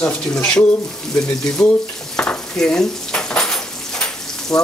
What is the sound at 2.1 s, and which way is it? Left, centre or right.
Dishes, centre.